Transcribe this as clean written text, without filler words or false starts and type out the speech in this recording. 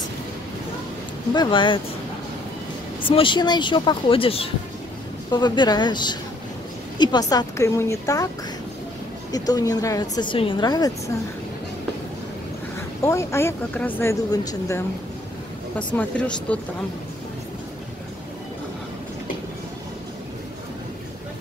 Бывает. С мужчиной еще походишь, повыбираешь. И посадка ему не так, и то не нравится, все не нравится. Ой, а я как раз зайду в H&M. Посмотрю, что там.